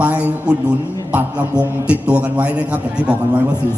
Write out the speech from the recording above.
ไปอุดหนุนบัตรลำวงติดตัวกันไว้นะครับ อย่างที่บอกกันไว้ว่า